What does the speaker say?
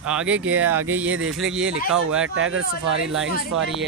आगे क्या है, आगे ये देख ले, ये लिखा हुआ है tiger safari, lion safari है।